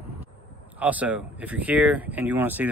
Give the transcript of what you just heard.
Also, if you're here and you want to see the